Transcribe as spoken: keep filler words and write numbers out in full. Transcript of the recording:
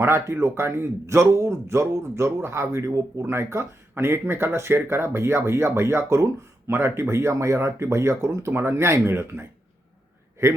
मराठी लोकांनी जरूर जरूर जरूर हा व्हिडिओ पूर्ण ऐका आणि एकमेकाला शेअर करा. भैया भैया भैया करून, मराठी भैया मराठी भैया करून तुम्हाला न्याय मिळत नाही. हे.